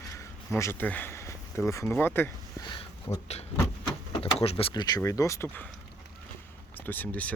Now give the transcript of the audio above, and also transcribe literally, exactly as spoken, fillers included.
Можете телефонувати. От також безключовий доступ. сто сімдесят.